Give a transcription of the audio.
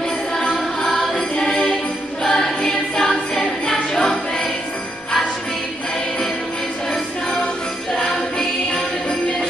On holiday, but I can't stop staring at your face. I should be playing in the winter snow, but I'ma be under the